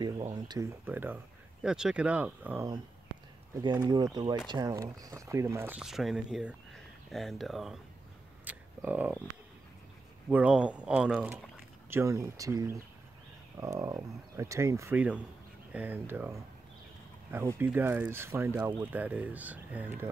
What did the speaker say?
Along too, but yeah, check it out. Again, you're at the right channel. It's Freedom Masters Training here, and we're all on a journey to attain freedom, and I hope you guys find out what that is, and.